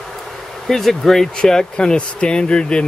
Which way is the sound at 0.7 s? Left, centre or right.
Centre.